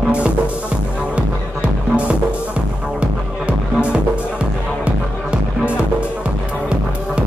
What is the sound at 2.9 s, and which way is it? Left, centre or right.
Music, right.